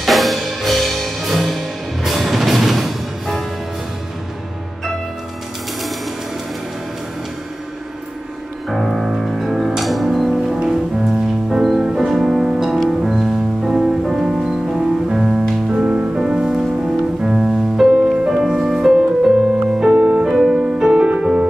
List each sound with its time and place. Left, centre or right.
0.0 s music: centre
8.6 s music: centre
15.7 s music: right
19.9 s music: right
20.2 s music: centre